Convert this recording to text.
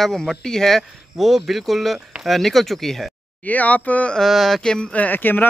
वो मट्टी है वो बिल्कुल निकल चुकी है। ये आप कैमरा।